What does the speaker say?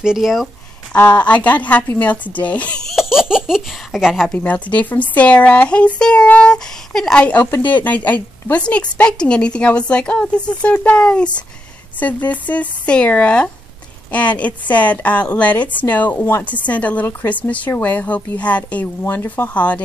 Video. I got Happy Mail today. I got Happy Mail today from Sarah. Hey, Sarah. And I opened it and I wasn't expecting anything. I was like, oh, this is so nice. So this is Sarah. And it said, let it snow. Want to send a little Christmas your way. I hope you had a wonderful holiday.